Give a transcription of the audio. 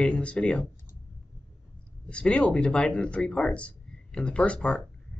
This video. This video will be divided into three parts. In the first part,